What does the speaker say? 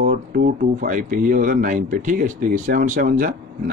2 2 5 पे, ये होता है 9 पे, ठीक है। इस तरीके 7 7 जा 9।